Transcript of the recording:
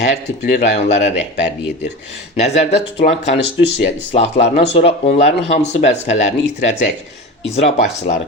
Tipli rayonlara rəhbərlik edir. Nəzərdə tutulan konstitusiya islahatlarından sonra onların hamısı vəzifələrini itirəcək. İcra başçıları.